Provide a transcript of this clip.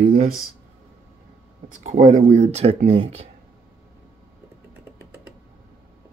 Do this. It's quite a weird technique.